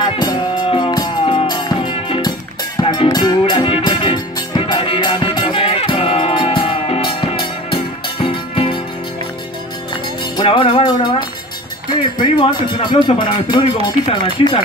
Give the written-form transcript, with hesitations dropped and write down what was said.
La cultura si fuese, estaría mucho mejor. Una más, una más, una más. Sí, pedimos antes un aplauso para nuestro único boquita, Manchita.